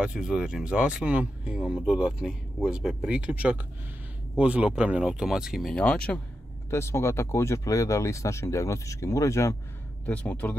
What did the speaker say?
S dodatnim zaslonom, imamo dodatni USB priključak, vozilo opremljeno automatskim mjenjačem, te smo ga također pregledali s našim dijagnostičkim uređajem, te smo utvrdili.